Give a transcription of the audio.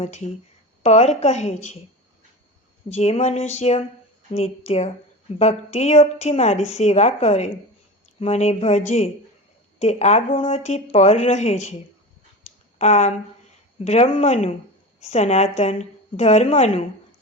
પર કહે છે. જે મનુષ્ય નિત્ય ભક્તિયોગથી મારી સેવા કરે, મને ભજે, તે આ ગુણોથી પર રહે છે. આમ બ્રહ્મનું, સનાતન ધર્મનું.